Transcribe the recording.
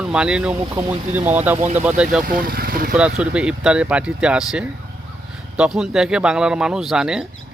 মাননীয় মুখ্যমন্ত্রী মমতা বন্দ্যোপাধ্যায় যখন ফুরফুরা শরীফে ইফতারের পার্টিতে আসে, তখন থেকে বাংলার মানুষ জানে।